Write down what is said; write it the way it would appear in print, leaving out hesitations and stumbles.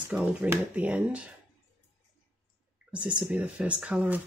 Gold ring at the end, because this will be the first colour I've